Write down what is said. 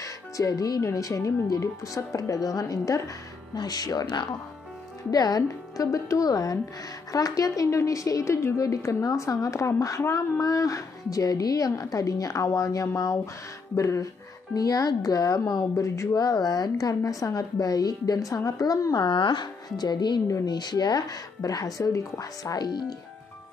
Jadi Indonesia ini menjadi pusat perdagangan internasional. Dan kebetulan rakyat Indonesia itu juga dikenal sangat ramah-ramah. Jadi yang tadinya awalnya mau berniaga, mau berjualan, karena sangat baik dan sangat lemah, jadi Indonesia berhasil dikuasai.